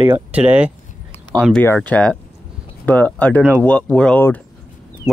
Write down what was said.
Today on VRChat, but I don't know what world.